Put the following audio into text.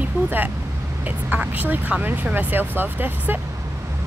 People that it's actually coming from a self-love deficit.